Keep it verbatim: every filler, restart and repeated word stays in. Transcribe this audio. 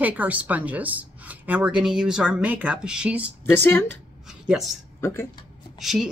Take our sponges and we're gonna use our makeup. She's This end? Yes. Okay. She